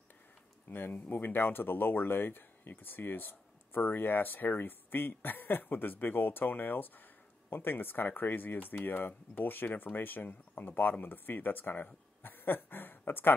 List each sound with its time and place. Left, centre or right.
0.7 s speech: left